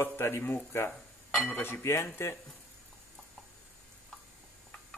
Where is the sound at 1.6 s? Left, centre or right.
Left.